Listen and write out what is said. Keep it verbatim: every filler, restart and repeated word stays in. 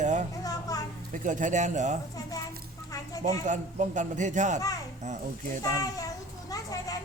เหรอ ไปรอก่อน ไปเกิดชายแดนเหรอ ชายแดนทหารชายแดน ป้องกันป้องกันประเทศชาติ ใช่ อ่าโอเคตาม ตายอย่าดูถูกนะชายแดน